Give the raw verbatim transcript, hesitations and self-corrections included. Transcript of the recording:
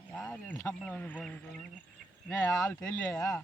யார் நம்மளை வந்து போய் என்ன ஆள் தெரியலையா?